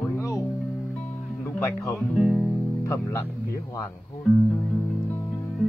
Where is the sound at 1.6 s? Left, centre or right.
Left.